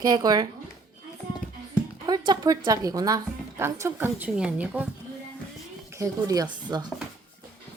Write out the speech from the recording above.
개굴. 폴짝폴짝이구나. 깡총깡총이 아니고 개구리였어.